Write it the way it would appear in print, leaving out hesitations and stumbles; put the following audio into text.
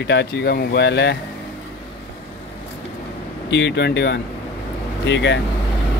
Hitachi का mobile है E21, ठीक है।